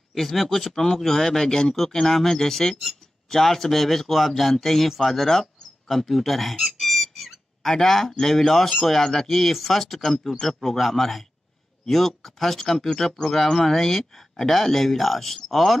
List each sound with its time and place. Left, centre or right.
0.1 s speech: centre